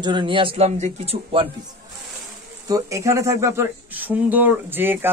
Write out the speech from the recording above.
জন্য নিয়ে আসলাম যে কিছু ওয়ান পিস। তো এখানে থাকবে আপনার সুন্দর যে।